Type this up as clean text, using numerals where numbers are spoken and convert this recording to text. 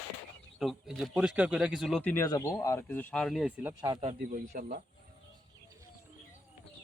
তো এই যে পরিষ্কার করে কিছু লতি নিয়ে যাব, আর কিছু সার নিয়ে এসেছিলাম, সার টার দিব ইনশাল্লাহ।